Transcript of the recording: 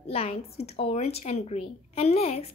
lines with orange and green. And next,